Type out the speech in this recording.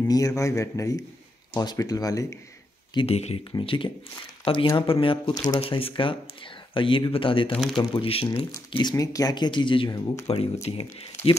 Near by veterinary hospital वाले की देख रेख में, ठीक है। अब यहाँ पर मैं आपको थोड़ा सा इसका ये भी बता देता हूँ कंपोजिशन में कि इसमें क्या क्या चीज़ें जो हैं वो पड़ी होती हैं। ये।